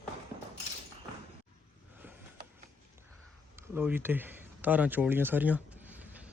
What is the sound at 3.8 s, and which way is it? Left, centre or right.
Speech, centre.